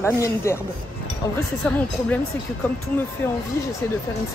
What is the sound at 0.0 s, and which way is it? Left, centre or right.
Speech, centre.